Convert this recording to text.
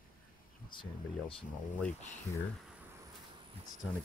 I don't see anybody else in the lake here. It's done.